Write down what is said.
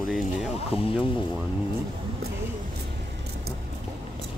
되어 있네요. 금정공원.